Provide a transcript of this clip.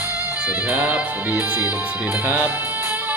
สวัสดีครับ สวัสดี FC หนุ่มสุรินทร์นะครับ